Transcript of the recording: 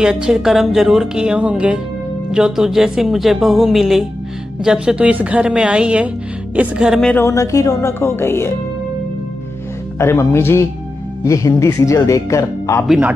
अच्छे कर्म जरूर किए होंगे जो तुझ जैसी मुझे बहू मिली। जब से तू इस घर में आई है, इस घर में रौनक ही रौनक हो गई है। अरे मम्मी जी, ये हिंदी सीरियल देखकर आप भी।